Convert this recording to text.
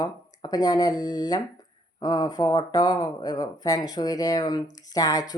അപ്പം ഞാനെല്ലാം photo ഫെങ്ഷുയിലെ statue.